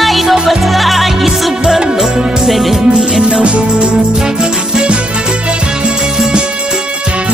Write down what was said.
ጎበዛይ ይጽበ ኣለኹ በለኒ እነኹ።